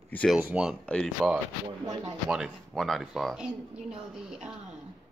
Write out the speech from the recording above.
You said it was 185. 195. 195. And you know the.